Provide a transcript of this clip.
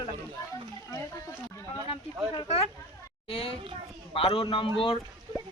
আমার নাম তৃপ্তি সরকার। 12 নম্বর।